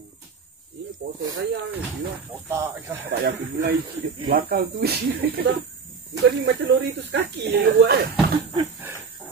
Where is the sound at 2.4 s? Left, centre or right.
Centre.